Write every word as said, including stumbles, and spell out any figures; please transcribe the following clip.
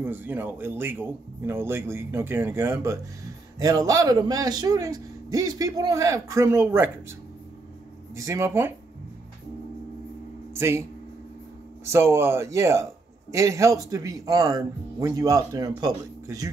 Was, you know, illegal, you know, illegally, you know, carrying a gun. But and a lot of the mass shootings, these people don't have criminal records. You see my point? See? So, uh, yeah, it helps to be armed when you out there in public, 'cause you